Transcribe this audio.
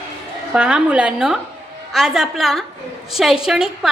पहा मुलांनो, आज आपला शैक्षणिक.